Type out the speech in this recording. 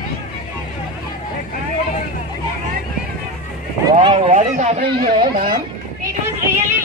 Wow, what is happening here, ma'am? It was really